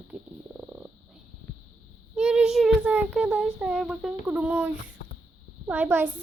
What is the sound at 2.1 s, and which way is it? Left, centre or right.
A child's voice, centre.